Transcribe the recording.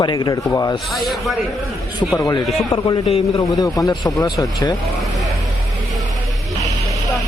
એક ગ્રેડ કપાસ, super quality, super quality મિત્રો, બધું 1500 પ્લસ જ છે.